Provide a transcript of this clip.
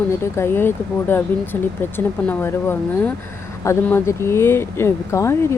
வந்துட்டு கையெழுத்து போடு அப்படின்னு சொல்லி பிரச்சனை பண்ண வருவாங்க. அது மாதிரியே காவேரி.